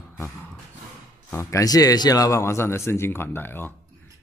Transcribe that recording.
好，好，感谢谢老板晚上的盛情款待啊。